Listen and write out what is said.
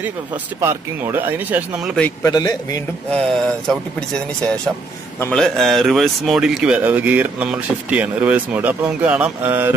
First parking mode. അതിനുശേഷം നമ്മൾ brake pedal വീണ്ടും ചവിട്ടി പിടിച്ചതിന് ശേഷം നമ്മൾ റിവേഴ്സ് മോഡിലേക്ക് ഗിയർ നമ്മൾ ഷിഫ്റ്റ് ചെയ്യാണ്, റിവേഴ്സ് മോഡ്. അപ്പോൾ നമുക്ക് കാണാം.